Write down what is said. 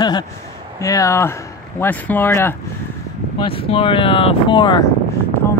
Yeah, West Florida 4.